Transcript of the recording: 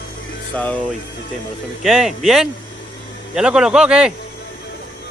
Sábado 27 de marzo. ¿Qué? ¿Bien? ¿Ya lo colocó o qué?